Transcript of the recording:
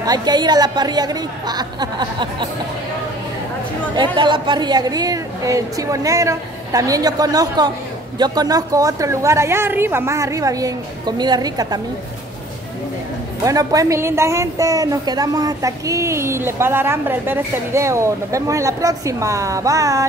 Hay que ir a la parrilla gris. Está la parrilla gris, el chivo negro. También yo conozco otro lugar allá arriba, más arriba, bien, comida rica también. Bueno, pues mi linda gente, nos quedamos hasta aquí y les va a dar hambre el ver este video. Nos vemos en la próxima. Bye.